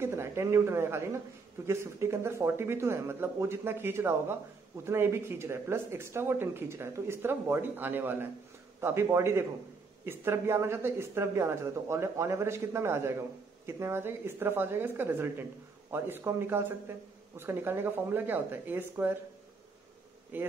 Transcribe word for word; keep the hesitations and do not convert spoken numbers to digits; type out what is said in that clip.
कितना है, ten Newton है खाली ना, क्योंकि फिफ्टी के अंदर फोर्टी भी तो है, मतलब वो जितना खींच रहा होगा उतना ये भी खींच रहा है, प्लस एक्स्ट्रा वो टेन खींच रहा है, तो इस तरफ बॉडी आने वाला है। तो अभी बॉडी देखो इस तरफ भी आना चाहता है, इस तरफ भी आना चाहता है, तो ऑन एवरेज कितना में आ जाएगा वो, कितने में आ जाएगा, इस तरफ आ जाएगा इसका रिजल्टेंट। और इसको हम निकाल सकते हैं, उसका निकालने का फॉर्मूला क्या होता है, ए स्क्वायर ए।